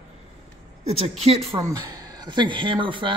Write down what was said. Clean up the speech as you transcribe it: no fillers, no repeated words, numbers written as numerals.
It's a kit from, I think, Hammerfab.